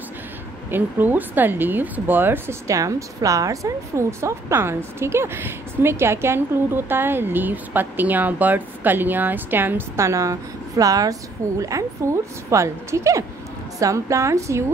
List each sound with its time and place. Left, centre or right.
0.7 s speech: right
2.7 s a woman's voice: right